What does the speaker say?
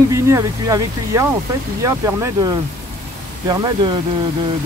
Combiné avec l'IA, en fait, l'IA permet de